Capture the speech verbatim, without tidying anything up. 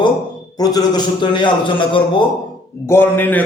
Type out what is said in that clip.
প্রচুরকের সূত্র নিয়ে আলোচনা করব, গড় নির্ণয়।